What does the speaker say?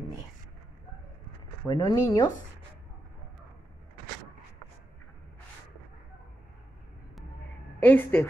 Bueno, niños, este